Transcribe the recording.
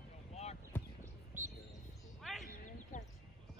And catch.